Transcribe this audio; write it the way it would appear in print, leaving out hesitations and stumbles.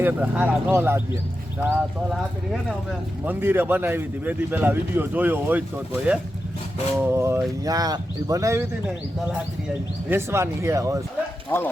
તો સારા ન લાગીએ. આ તલ હાકરી છે ને અમે મંદિરે બનાવી હતી. 2 દી પહેલા વિડીયો જોયો હોય તો એ તો અહીંયા એ બનાવી હતી ને, એ તલ હાકરી વેચવાની છે હવે. હાલો.